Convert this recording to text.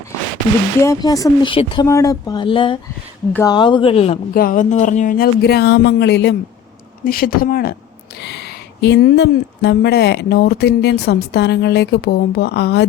വിദ്യാഭ്യാസം നിഷിദ്ധമാണ് പല ഗാവുകളിലും. ഗാവെന്ന് പറഞ്ഞു കഴിഞ്ഞാൽ ഗ്രാമങ്ങളിലും നിഷിദ്ധമാണ്. ഇന്നും നമ്മുടെ നോർത്ത് ഇന്ത്യൻ സംസ്ഥാനങ്ങളിലേക്ക് പോകുമ്പോൾ.